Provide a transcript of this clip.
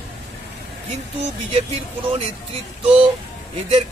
কিন্তু বিজেপির কোনো নেতৃত্ব এদের।